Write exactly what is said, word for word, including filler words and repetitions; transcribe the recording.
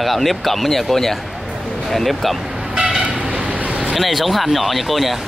Gạo nếp cẩm nhỉ cô nhỉ? Nếp cẩm. Cái này giống hạt nhỏ nhỉ cô nhỉ?